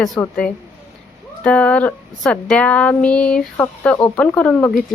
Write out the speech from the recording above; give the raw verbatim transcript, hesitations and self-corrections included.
होते. तर सध्या मी फक्त ओपन करून बघितले.